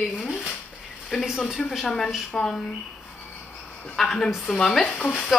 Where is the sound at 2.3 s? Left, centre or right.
Centre.